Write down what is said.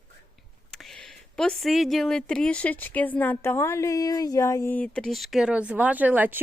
Посиділи трішечки з Наталією, я її трішки розважила.